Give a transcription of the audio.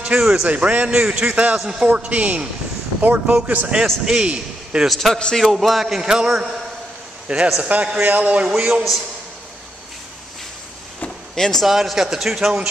Two is a brand new 2014 Ford Focus SE. It is tuxedo black in color. It has the factory alloy wheels. Inside, it's got the two-tone